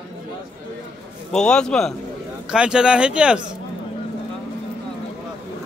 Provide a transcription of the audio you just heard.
Bo'g'ozmi? Qanchadan aytyapsiz?